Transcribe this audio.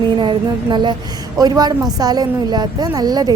മീനായിരുന്നു. നല്ല ഒരുപാട് മസാലയൊന്നും ഇല്ലാത്ത നല്ല.